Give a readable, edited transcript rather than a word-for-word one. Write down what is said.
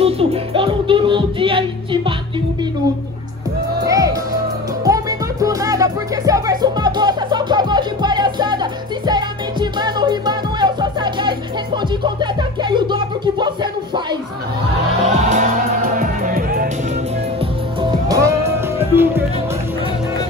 Eu não duro um dia e te mato em um minuto. Ei, um minuto nada, porque seu verso uma bosta, só pagode palhaçada. Sinceramente, mano, rimando eu sou sagaz. Respondi contra-ataque e o dobro que você não faz.